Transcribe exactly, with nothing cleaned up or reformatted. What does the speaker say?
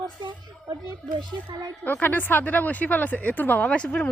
ওখানে সাদরা বসি ফেলাছে। এ তোর বাবা বাসি।